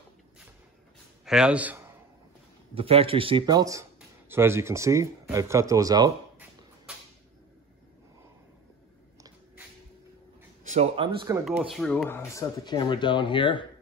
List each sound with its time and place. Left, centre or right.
1.2 s speech: centre
2.7 s speech: right
6.9 s a sound: centre
10.6 s speech: right
11.7 s speech: centre; by 13.7 s left